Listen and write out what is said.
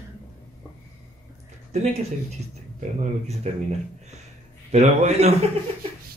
Tenía que hacer el chiste, pero no lo quise terminar. Pero bueno.